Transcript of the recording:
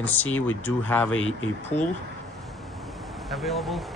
Can see we do have a pool available.